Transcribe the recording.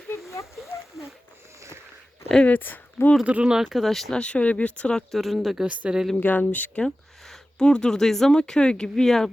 Yapayım mı? Evet, Burdur'un arkadaşlar şöyle bir traktörünü de gösterelim gelmişken. Burdur'dayız ama köy gibi bir yer.